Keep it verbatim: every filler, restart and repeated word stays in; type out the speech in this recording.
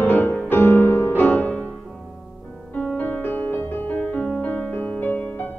(no speech)